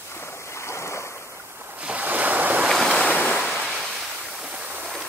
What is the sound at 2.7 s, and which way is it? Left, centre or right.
Waves, centre.